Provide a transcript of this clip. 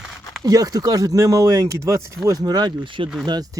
Як то кажуть, не маленький, 28 радіус, ще 12.